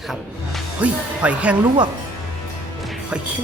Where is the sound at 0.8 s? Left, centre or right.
Centre.